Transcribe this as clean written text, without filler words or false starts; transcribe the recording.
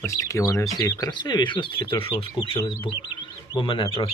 Ось такі вони всі красиві, шустрі, трошки скупчились, бо мене трохи.